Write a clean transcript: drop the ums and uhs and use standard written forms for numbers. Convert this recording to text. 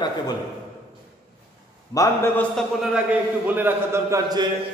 কাকে বলে? মান ব্যবস্থাপনার আগে একটু বলে রাখা দরকার যে